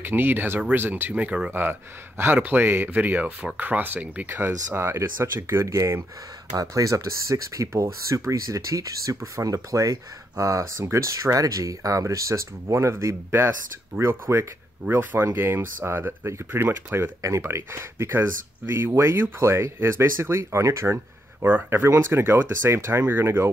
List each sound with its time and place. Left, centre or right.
0.0 s speech: right
1.1 s speech: centre
1.5 s speech: right
4.7 s speech: right
6.5 s speech: right
13.9 s speech: right
17.2 s speech: right